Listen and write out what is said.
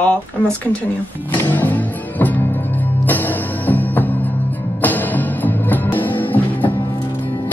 I must continue.